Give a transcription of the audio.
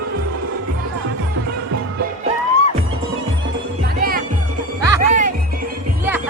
या.